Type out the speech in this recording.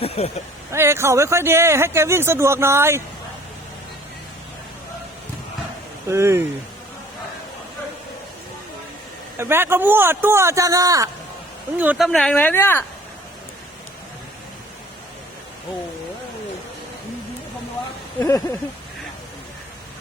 ไอ้เอกเข่าไม่ค่อยดี ให้แกวิ่งสะดวกหน่อย เอ้ย ไอ้แม็กก็มั่วตัวจังอ่ะ มึงอยู่ตำแหน่งไหนเนี่ย โอ้ย ยิงไม่คมเลยวะ